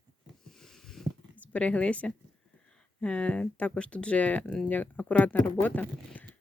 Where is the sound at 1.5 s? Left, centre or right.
Centre.